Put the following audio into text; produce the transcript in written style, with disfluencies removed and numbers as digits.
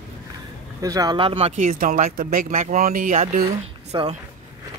Because y'all, a lot of my kids don't like the baked macaroni. I do. So.